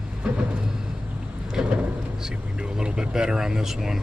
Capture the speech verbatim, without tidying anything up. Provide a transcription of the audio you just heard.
See if we can do a little bit better on this one.